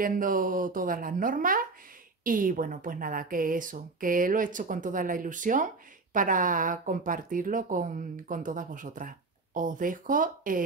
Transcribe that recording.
Todas las normas y bueno, pues nada, que eso, que lo he hecho con toda la ilusión para compartirlo con todas vosotras. Os dejo.